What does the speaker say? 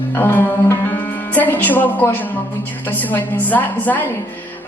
Це відчував кожен, мабуть, хто сьогодні в залі.